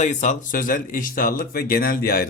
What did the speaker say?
Sayısal, sözel, eşit ağırlık ve genel diye ayrılır.